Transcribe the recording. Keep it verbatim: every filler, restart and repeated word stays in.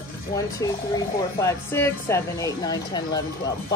One, two, three, four, five, six, seven, eight, nine, ten, eleven, twelve.